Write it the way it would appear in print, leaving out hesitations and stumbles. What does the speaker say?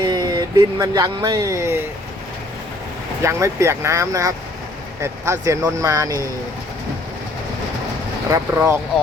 ดินมันยังไม่เปียกน้ำนะครับ แต่ถ้าเสียนนท์มานี่ รับรองอ